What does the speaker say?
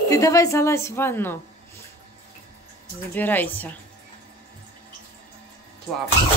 Ты давай залазь в ванну. Забирайся. Плавай.